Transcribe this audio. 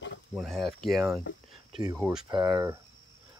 1.5 gallon, 2 horsepower.